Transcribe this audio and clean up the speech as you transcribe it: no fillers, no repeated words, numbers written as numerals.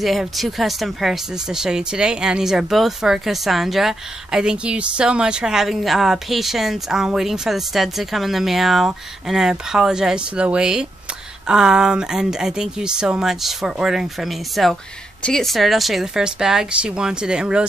I have two custom purses to show you today, and these are both for Cassondra. I thank you so much for having patience on waiting for the studs to come in the mail, and I apologize for the wait. And I thank you so much for ordering from me. So to get started, I'll show you the first bag. She wanted it in real